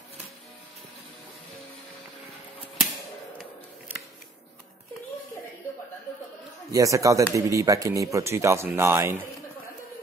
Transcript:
Yes, I got that DVD back in April 2009.